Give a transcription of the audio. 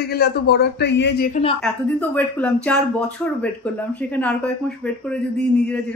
গেলে এত বড় একটা ইয়ে, যেখানে এতদিন তো ওয়েট করলাম, 4 বছর ওয়েট করলাম, সেখানে আর কয়েক মাস ওয়েট করে যদি নিজেরা।